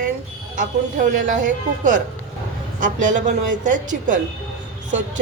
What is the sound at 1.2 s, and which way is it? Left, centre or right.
A woman's voice, right.